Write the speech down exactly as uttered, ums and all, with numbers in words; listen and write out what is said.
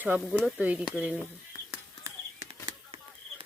সবগুলো তৈরি করে নেব।